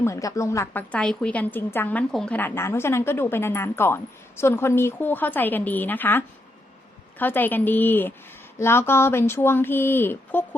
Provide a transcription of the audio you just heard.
เหมือนกับลงหลักปักใจคุยกันจริงจังมั่นคงขนาดนั้น เพราะฉะนั้นก็ดูไปนานๆก่อน ส่วนคนมีคู่เข้าใจกันดีนะคะ เข้าใจกันดี แล้วก็เป็นช่วงที่พวกคุณ